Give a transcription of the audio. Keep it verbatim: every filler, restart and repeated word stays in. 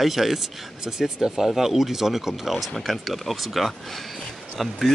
Weicher ist, als das jetzt der Fall war. Oh, die Sonne kommt raus. Man kann es, glaube ich, auch sogar am Bild.